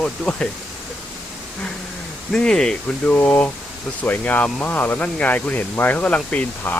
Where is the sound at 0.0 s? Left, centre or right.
Centre.